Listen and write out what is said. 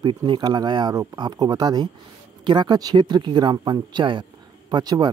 पीटने का लगाया आरोप। आपको बता दें, केराकत क्षेत्र की ग्राम पंचायत पचवर।